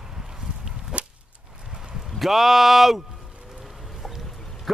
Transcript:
Go!